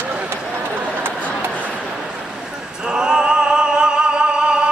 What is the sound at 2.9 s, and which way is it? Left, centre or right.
Music, centre.